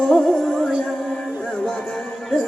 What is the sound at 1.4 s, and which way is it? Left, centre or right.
Music, centre.